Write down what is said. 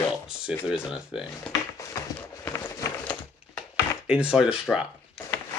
Got, see if there is anything. Inside a strap.